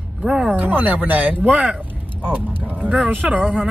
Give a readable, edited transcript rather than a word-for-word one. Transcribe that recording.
Girl. Come on now, Renee. What? Oh my God. Girl, shut up, honey.